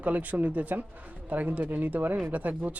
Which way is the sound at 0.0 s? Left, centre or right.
Right.